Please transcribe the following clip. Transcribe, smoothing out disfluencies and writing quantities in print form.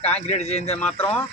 Concrete చేయిందే మాత్రం.